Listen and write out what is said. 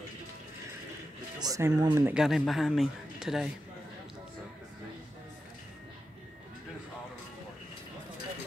Same woman that got in behind me today.